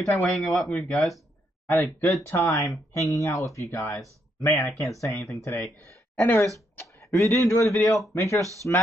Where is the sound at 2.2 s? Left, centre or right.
Left.